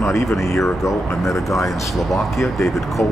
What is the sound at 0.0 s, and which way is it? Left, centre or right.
Speech, left.